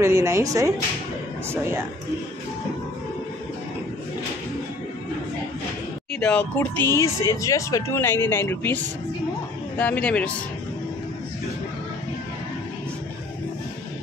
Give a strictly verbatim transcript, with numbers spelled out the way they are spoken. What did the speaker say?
Really nice है। So yeah, the kurtis, it's just for two ninety-nine rupees. दामी दामी रहेछ।